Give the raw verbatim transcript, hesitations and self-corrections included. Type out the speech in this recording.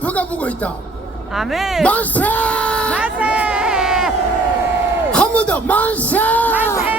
가 보고 있다. 아멘. 만세! 만세! 한 번 더 만세! 만세!